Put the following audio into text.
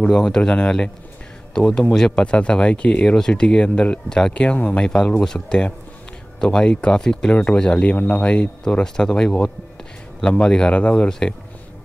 गुड़गांव की तरफ जाने वाले। तो वो तो मुझे पता था भाई कि एरो सिटी के अंदर जाके हम महिपालपुर घुस सकते हैं। तो भाई काफ़ी किलोमीटर बचा लिए, वरना भाई तो रास्ता तो भाई बहुत लंबा दिखा रहा था उधर से।